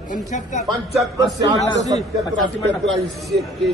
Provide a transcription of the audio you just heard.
75, 76, 77, 78, 80, 81.